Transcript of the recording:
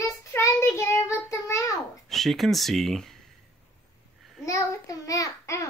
Just trying to get her with the mouth. She can see. No, with the mouth.